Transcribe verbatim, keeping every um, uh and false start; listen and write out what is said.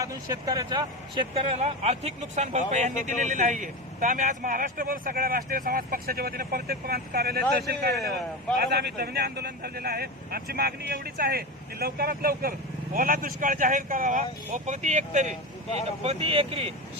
अजून शेतकऱ्याच्या शेतकऱ्याला आर्थिक नुकसान भरपाई यांनी दिलेली नाहीये. तर आम्ही आज महाराष्ट्रभर सगळ्या राष्ट्रीय समाज पक्षाच्या वतीने प्रत्येक प्रांत कार्यालय, तहसील कार्यालयावर आज आम्ही धरणे आंदोलन धरलेलं आहे. आमची मागणी एवढीच आहे की लवकरात लवकर ओला दुष्काळ जाहीर करावा व प्रति एकरी प्रति एकरी.